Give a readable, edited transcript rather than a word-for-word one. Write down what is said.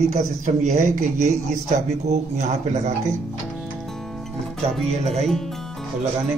का सिस्टम ये है कि ये इस चाबी को यहाँ पे लगा के, चाबी ये लगाई और लगाने।